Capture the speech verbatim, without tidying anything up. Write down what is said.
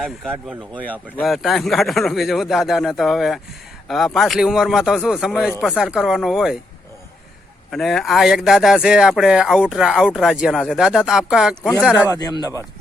Time કાઢવાનો હોય આપણે. બસ ટાઈમ કાઢવાનો, બીજું હું દાદાને તો હવે આ પાછલી ઉંમરમાં તો શું સમય જ પસાર કરવાનો હોય. અને આ એક દાદા છે આપણે આઉટ આઉટ રાજ્યના છે. દાદા, તો આપકા કોણ સા? અમદાવાદ, અમદાવાદ.